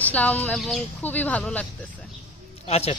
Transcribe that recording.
আসলাম এবং খুবই ভালো লাগতেছে। আচ্ছা।